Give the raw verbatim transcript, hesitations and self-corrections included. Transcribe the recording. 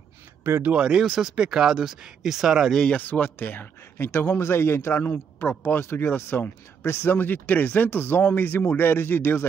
Perdoarei os seus pecados e sararei a sua terra. Então vamos aí entrar num propósito de oração. Precisamos de trezentos homens e mulheres de Deus.